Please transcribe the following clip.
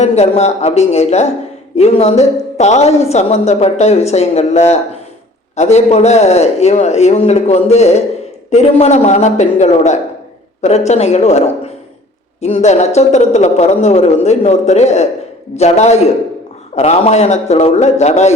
கர்மா அப்படிங்கிறதுல இவங்க வந்து தாய் சம்மந்தப்பட்ட விஷயங்களில், அதே போல் இவங்களுக்கு வந்து திருமணமான பெண்களோட பிரச்சனைகள் வரும். இந்த நட்சத்திரத்தில் பிறந்தவர் வந்து இன்னொருத்தர் ஜடாயு, ராமாயணத்தில் உள்ள ஜடாயு.